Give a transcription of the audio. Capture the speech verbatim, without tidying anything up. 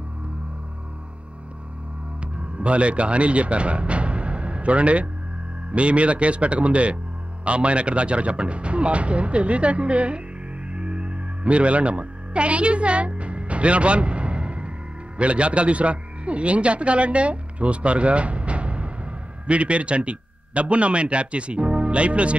భలే కహానీలు చెప్పారా. చూడండి, మీ మీద కేసు పెట్టకముందే ఆ అమ్మాయిని ఎక్కడ దాచారో చెప్పండి. మాకేం తెలీదండి. మీరు వెళ్ళండి అమ్మా. Thank you sir. Three not one, వీళ్ళ జాతకాలు తీసురా. ఏం జాతకాలండి? చూస్తారుగా. వీడి పేరు చంటి. డబ్బున్న అమ్మాయిని ట్రాప్ చేసి లైఫ్లో.